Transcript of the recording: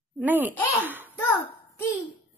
नहीं। 1 2 3।